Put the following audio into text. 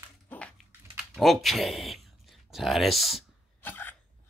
오케이. 잘했어.